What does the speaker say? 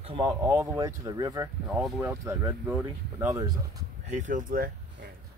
Come out all the way to the river and all the way out to that red building, but now there's a hayfields there. Right.